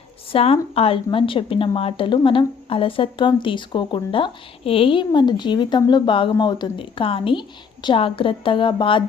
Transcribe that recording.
Sam Altman చెప్పిన మాటలు, మనం అలసత్వం తీసుకోకుండా ఏఐ మన జీవితంలో భాగమవుతుంది, కానీ జాగ్రత్తగా.